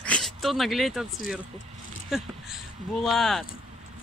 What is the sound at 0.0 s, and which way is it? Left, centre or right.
Speech, centre.